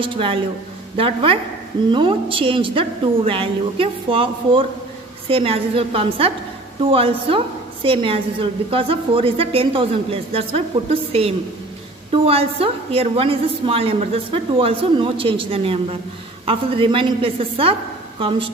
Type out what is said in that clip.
Value. That why no change the 2 value. Okay, 4 same as usual comes at 2 also same as usual, because of 4 is the 10,000 place, that's why put to same. 2 also, here 1 is a small number, that's why 2 also no change the number. After the remaining places are comes.